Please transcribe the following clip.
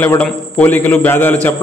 ఇవ్వడం, పోలికలు భేదాలు చెప్పడం.